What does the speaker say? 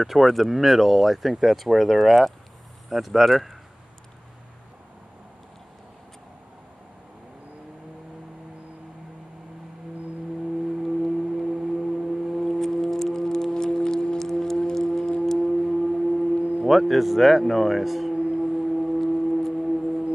Toward the middle, I think that's where they're at. That's better. What is that noise?